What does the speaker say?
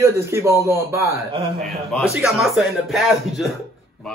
You'll just keep on going by. But she got my son in the passenger.